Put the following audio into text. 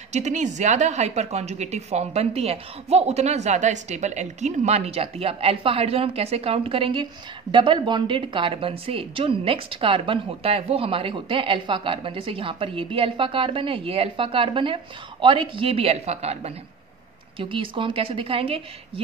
जितनी ज्यादा hyper conjugative form बनती है वो उतना ज्यादा स्टेबल एल्कीन मानी जाती है। अब अल्फा हाइड्रोजन हम कैसे काउंट करेंगे? Double bonded carbon से जो नेक्स्ट कार्बन होता है वो हमारे होते हैं अल्फा कार्बन। जैसे यहाँ पर ये भी अल्फा कार्बन है, ये अल्फा कार्बन है और एक ये भी अल्फा कार्बन है, क्योंकि इसको हम कैसे दिखाएंगे,